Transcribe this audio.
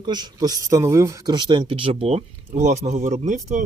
Також встановив кронштейн під жабо власного виробництва.